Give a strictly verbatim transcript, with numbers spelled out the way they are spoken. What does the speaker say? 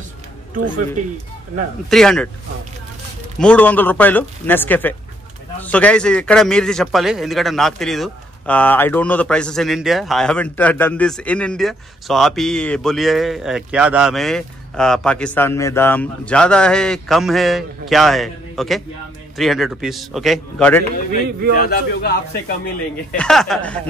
Two fifty ना. Three hundred, మూడు వందల రూపాయలు Nescafe. So guys, ఇక్కడ మీరు చెప్పాలి, ఎందుకంటే నాకు తెలియదు. I don't know the prices in India. I haven't done this in India. So आप ही बोलिए, क्या दाम है? पाकिस्तान में दाम ज़्यादा है, कम है, क्या है? Okay, three hundred rupees. Okay, got it. We we ज्यादा भी होगा, आपसे कम ही लेंगे।